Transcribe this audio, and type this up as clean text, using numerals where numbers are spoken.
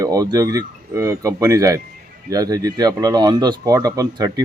औद्योगिक कंपनीज आहेत, जिथे आपल्याला on the spot आपण 30.